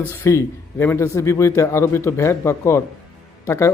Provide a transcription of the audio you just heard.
ফি, রেমিটেন্সের বিপরীতে আরোপিত ভ্যাট বা কর, টাকায়।